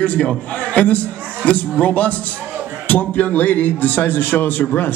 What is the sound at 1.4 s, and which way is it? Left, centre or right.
Speech, left.